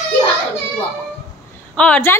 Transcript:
अँ, जाने।